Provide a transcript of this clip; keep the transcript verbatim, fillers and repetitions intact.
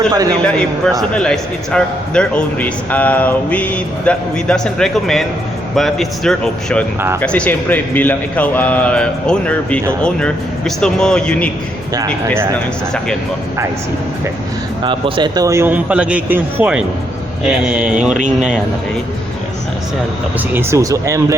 Pa rin Lang nila ang- i-personalize, it's our their own risk. Uh, we da- we doesn't recommend, but it's their option. Ah. Kasi siyempre bilang ikaw uh, owner, vehicle Yeah. owner, gusto mo unique, uniqueness Yeah, yeah, ng yeah. sasakyan mo. I see. Okay. Tapos ito yung palagay ko yung horn. Ayan, ayan, yung ring na yan, okay? Tapos yan. Tapos yung Isuzu emblem.